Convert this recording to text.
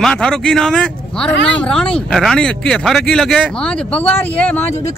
मां थारो की नाम है? मारो नाम रानी। रानी की थारे की लगे? मां जो बगवारी है, मां जो।